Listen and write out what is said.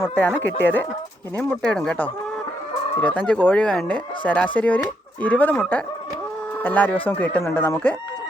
മുട്ടയാണ് കിട്ടിയത്. ഇനിയും മുട്ടയിടും കേട്ടോ. 25 കോഴികളുണ്ട്. ശരാശരി ഒരു 20 മുട്ട എല്ലാ ദിവസവും കിട്ടുന്നുണ്ട് നമുക്ക്.